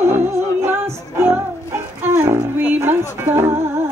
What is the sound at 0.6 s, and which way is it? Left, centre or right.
Music, right.